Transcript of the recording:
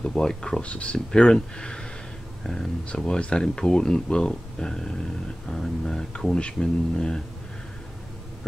The White Cross of St Piran. So why is that important? Well, I'm a Cornishman.